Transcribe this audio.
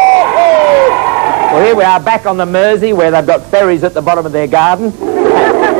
Well, here we are back on the Mersey, where they've got ferries at the bottom of their garden.